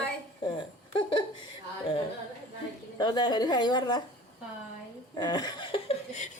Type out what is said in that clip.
അതെ, ഒരു ഹായ് പറഞ്ഞ. ഹായ്.